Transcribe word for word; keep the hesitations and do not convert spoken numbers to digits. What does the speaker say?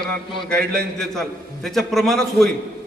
किंवा गाईडलाईन्स देचाल त्याच्या प्रमाणच होईल.